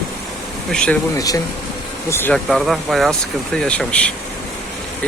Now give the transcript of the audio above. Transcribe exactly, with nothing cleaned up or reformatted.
Müşteri bunun için bu sıcaklarda bayağı sıkıntı yaşamış.